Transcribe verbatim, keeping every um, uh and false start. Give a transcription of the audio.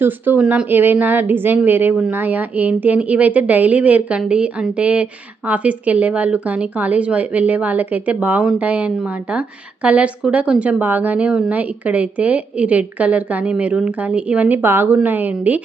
చూస్తూ ఉన్నాం ఏవైనా డిజైన్ వేరే ఉన్నాయా ఏంటి అని. ఇవైతే డైలీ వేర్ కండి, అంటే ఆఫీస్కి వెళ్ళే వాళ్ళు కానీ కాలేజ్ వెళ్ళే వాళ్ళకైతే బాగుంటాయి అన్నమాట. కలర్స్ కూడా కొంచెం బాగానే ఉన్నాయి ఇక్కడైతే. ఈ రెడ్ కలర్ కానీ మెరూన్ కానీ ఇవన్నీ బాగున్నాయండి.